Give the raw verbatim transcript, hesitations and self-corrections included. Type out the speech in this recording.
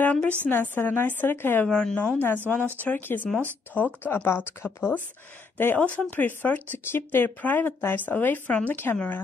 Kerem Bürsin and Serenay Sarıkaya were known as one of Turkey's most talked-about couples, they often preferred to keep their private lives away from the cameras.